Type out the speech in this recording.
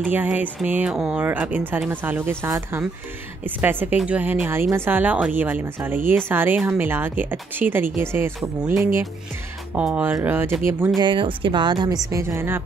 दिया है इसमें। और अब इन सारे मसालों के साथ हम स्पेसिफिक जो है निहारी मसाला और ये वाले मसाले, ये सारे हम मिला के अच्छी तरीके से इसको भून लेंगे। और जब ये भुन जाएगा उसके बाद हम इसमें जो है ना।